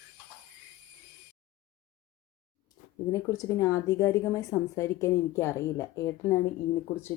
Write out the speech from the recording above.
ഇതിനെക്കുറിച്ച് പിന്നെ ആധികാരികമായി സംസാരിക്കാൻ എനിക്കറിയില്ല. ഏട്ടനാണ് ഇതിനെക്കുറിച്ച്.